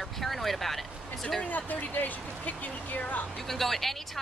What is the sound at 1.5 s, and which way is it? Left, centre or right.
Speech, left.